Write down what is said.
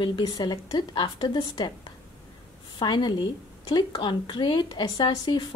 Will be selected after the step. Finally, click on Create SRC.